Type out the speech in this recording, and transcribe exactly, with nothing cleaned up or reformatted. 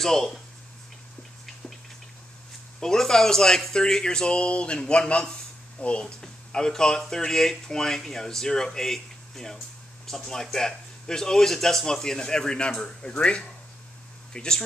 Old. But what if I was like thirty-eight years old and one month old? I would call it thirty-eight point, you know, zero eight, you know, something like that. There's always a decimal at the end of every number. Agree? Okay, just